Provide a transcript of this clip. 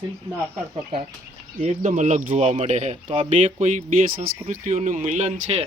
શિલ્પના આકાર પ્રકાર એ એકદમ અલગ જોવા મળે છે. તો આ બે કોઈ બે સંસ્કૃતિઓનું મિલન છે.